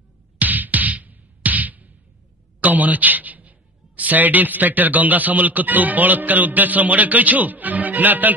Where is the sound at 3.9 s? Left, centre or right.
Right.